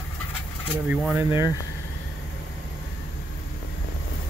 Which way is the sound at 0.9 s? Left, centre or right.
Centre.